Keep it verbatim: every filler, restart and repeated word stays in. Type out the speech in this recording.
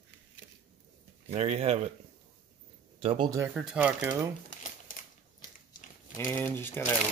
And there you have it. Double decker taco. And you just gotta add a